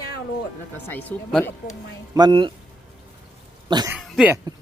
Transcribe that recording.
าวโลด แล้วก็ใส่ซุป มัน เนี่ย